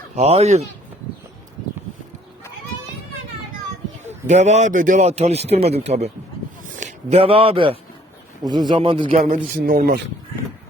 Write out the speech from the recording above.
Hayır. Deva abi, Deva tanıştırmadım tabi. Deva abi. Uzun zamandır gelmediği için normal.